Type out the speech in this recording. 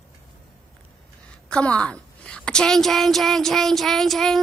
Come on. A ching, ching, ching, ching, ching, ching.